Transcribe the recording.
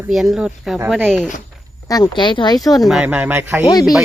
ะเบียนรถก็บ่ได้ตั้งใจถอยส้น ไม่ใคร โอ้ยบี